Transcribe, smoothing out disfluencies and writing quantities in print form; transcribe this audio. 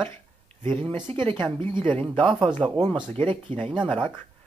Verilmesi gereken bilgilerin daha fazla olması gerektiğine inanarak.